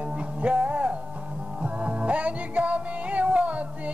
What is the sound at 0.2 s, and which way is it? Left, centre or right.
Music, right.